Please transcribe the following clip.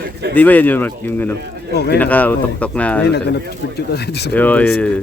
Di ba yan yun, Mark? Yung ano, Okay. pinaka-utok-tok na ano talaga. Ayun, picture tayo sa Yo.